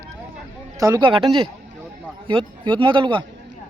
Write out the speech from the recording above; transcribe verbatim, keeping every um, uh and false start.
तालुका Ghatanji, यवत Yavatmal तालुका.